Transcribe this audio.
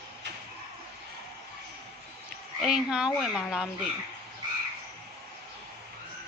အိမ်ငှားဝင်မှာလားမသိ။